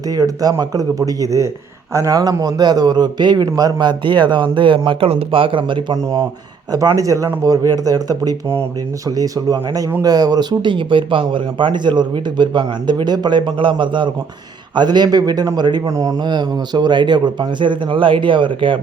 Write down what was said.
எடுத்தால் மக்களுக்கு பிடிக்கிது, அதனால் நம்ம வந்து அதை ஒரு பேய் வீடு மாதிரி மாற்றி அதை வந்து மக்கள் வந்து பார்க்குற மாதிரி பண்ணுவோம். அது பாண்டிச்சேரியில் நம்ம ஒரு இடத்த பிடிப்போம் அப்படின்னு சொல்லுவாங்க. ஏன்னா இவங்க ஒரு ஷூட்டிங்கு போயிருப்பாங்க பாருங்க, பாண்டிச்சேரியில் ஒரு வீட்டுக்கு போயிருப்பாங்க. அந்த வீடே பழைய பங்களா மாதிரி தான் இருக்கும். அதுலேயும் போய் வீட்டை நம்ம ரெடி பண்ணுவோம்னு அவங்க ஒரு ஐடியா கொடுப்பாங்க. சரி, இது நல்ல ஐடியாவாக இருக்கே.